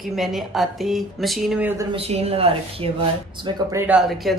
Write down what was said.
कि मैंने आते ही मशीन में, उधर मशीन लगा रखी है बाहर, उसमें कपड़े डाल रखे हैं।